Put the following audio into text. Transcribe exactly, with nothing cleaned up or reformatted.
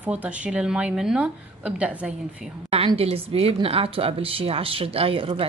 فوطة شيل المي منه وابدأ زين فيهم. عندي الزبيب نقعته قبل شي عشر دقايق ربع.